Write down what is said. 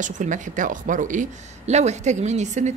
أشوف الملح بتاعه اخباره إيه، لو احتاج مني سنة.